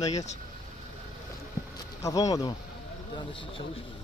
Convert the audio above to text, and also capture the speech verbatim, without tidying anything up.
Geç. Kafa olmadı mı? Yani çalışmıyor.